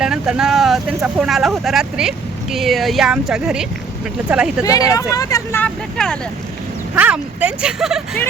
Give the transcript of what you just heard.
त्यानंतर ना त्यांचा फोन आला होता रात्री की या आमच्या घरी. म्हटलं चला, इथं जवळच आहे. त्यांना अपडेट कळालं. हा, त्यांच्या.